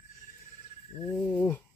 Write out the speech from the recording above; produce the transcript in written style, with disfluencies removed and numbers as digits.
โอ้